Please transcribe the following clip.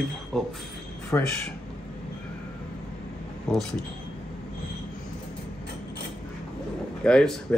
Of fresh parsley. Guys, we